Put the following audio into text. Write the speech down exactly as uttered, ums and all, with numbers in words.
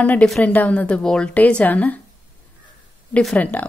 ആണ് ഡിഫറെൻ്റ് ആവുന്നത്? വോൾട്ടേജ് ആണ് ഡിഫറെൻ്റ് ആവുന്നത്.